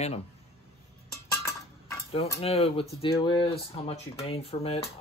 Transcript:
Don't know what the deal is, how much you gain from it.